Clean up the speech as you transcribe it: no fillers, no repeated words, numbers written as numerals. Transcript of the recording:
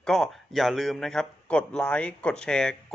ก็อย่าลืมนะครับ กดไลค์กดแชร์